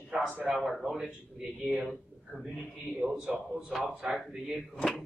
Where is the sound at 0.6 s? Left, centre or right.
Centre.